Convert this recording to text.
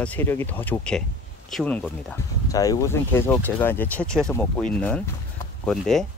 세력이 더 좋게 키우는 겁니다. 자, 이곳은 계속 제가 이제 채취해서 먹고 있는 건데.